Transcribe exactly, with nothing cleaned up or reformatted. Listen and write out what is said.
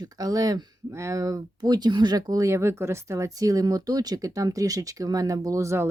Але е, потім, вже коли я використала цілий моточок, і там трішечки в мене було залишки.